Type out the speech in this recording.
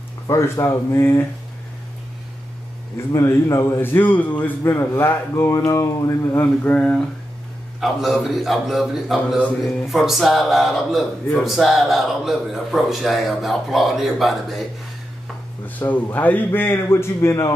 First off, man, it's been a, you know, as usual, it's been a lot going on in the underground. I'm loving it. I'm loving it. I'm loving it. From the sideline, I'm loving it. Yeah. From the sideline, I'm loving it. I promise you I am, man. I applaud everybody, man. For sure. How you been and what you been on?